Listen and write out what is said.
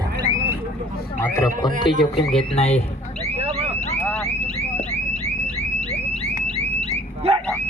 मात्र कोणती जोखीम घेत नाही.